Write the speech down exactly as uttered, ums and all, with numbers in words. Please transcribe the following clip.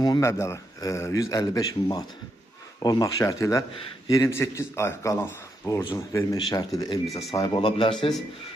Ümumi məbləği e, yüz əlli beş min manat olmaq şərti ilə iyirmi səkkiz ay qalan borcunu vermək şərti ilə evimizə sahib ola bilərsiniz.